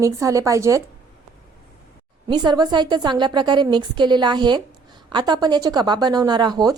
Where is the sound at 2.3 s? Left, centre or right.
Centre.